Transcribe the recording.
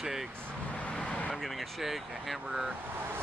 Shakes. I'm getting a shake, a hamburger.